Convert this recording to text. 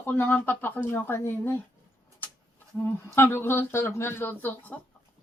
Ako na nga papakin yung kanina eh. Sabi ko, sarap ng luto ko.